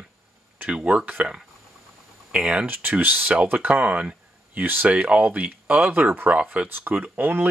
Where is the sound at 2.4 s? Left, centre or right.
Centre.